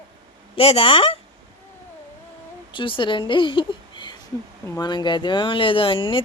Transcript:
లేదా? చూసారండి, మనం గదిమేం లేదు, అన్నీ.